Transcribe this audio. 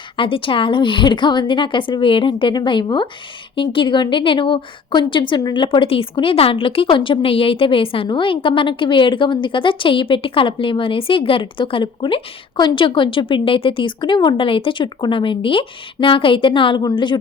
అది చాలా వేడిగా ఉంది. నాకు అసలు వేడంటేనే భయము. ఇంక ఇదిగోండి, నేను కొంచెం సున్నుండల పొడి తీసుకుని దాంట్లోకి కొంచెం నెయ్యి అయితే వేసాను. ఇంకా మనకి వేడిగా ఉంది కదా, చెయ్యి పెట్టి కలపలేము అనేసి గరిటతో కలుపుకుని కొంచెం కొంచెం పిండి అయితే తీసుకుని ఉండలు అయితే చుట్టుకున్నామండి. నాకైతే 4 ఉండలు.